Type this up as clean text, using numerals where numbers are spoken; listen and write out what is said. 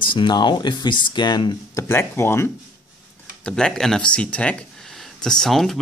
Now if we scan the black one, the black NFC tag, the sound